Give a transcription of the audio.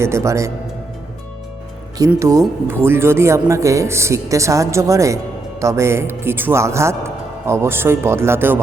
যেতে পারে। কিন্তু ভুল যদি আপনাকে শিখতে সাহায্য করে, তবে কিছু আঘাত অবশ্যই বদলাতেও।